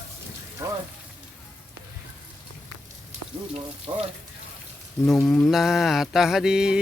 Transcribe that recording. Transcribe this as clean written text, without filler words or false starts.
หนุ่มหน้าตาดี